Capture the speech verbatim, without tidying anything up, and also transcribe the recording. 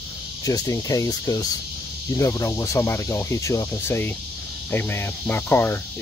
just in case, 'cause you never know when somebody gonna hit you up and say, hey man, my car